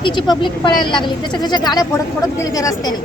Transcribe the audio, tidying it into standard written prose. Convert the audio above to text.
तिची पब्लिक पळायला लागली, त्याच्या त्याच्या गाड्या फोडत फोडत गेले त्या रस्त्याने.